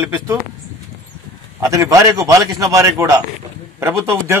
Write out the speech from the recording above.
కల్పిస్తూ అతని భార్యకు, బాలకృష్ణ భార్యకు కూడా ప్రభుత్వ ఉద్యోగం.